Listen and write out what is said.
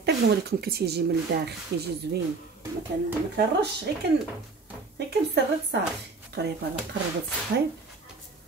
طيب نوريكم كي تيجي من الداخل، كيجي زوين، ما كنرش غير كنسرد صافي. تقريبا قربت الطيب.